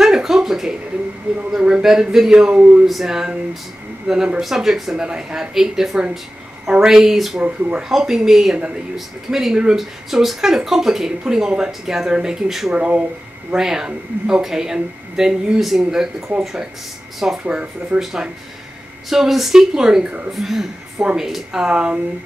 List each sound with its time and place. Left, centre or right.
0.0 s a sound: centre
1.6 s speech: centre
2.3 s speech: right
2.9 s speech: centre
12.4 s speech: centre
12.7 s speech: right
13.5 s speech: centre
20.3 s speech: centre
21.6 s speech: centre